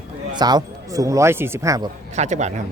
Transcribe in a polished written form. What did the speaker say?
สาวสูง145แบบค่าจักบาทครับ